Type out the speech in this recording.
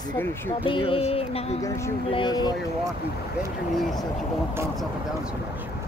You're gonna shoot videos. Tabi ng You're gonna shoot videos lake. While you're walking. Bend your knees so that you don't bounce up and down so much.